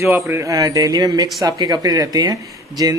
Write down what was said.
जो आप डेली में मिक्स आपके कपड़े रहते हैं, जिन।